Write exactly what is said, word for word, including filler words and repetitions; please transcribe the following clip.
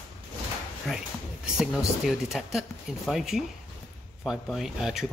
Right, the signal still detected in five G, five point, uh, three.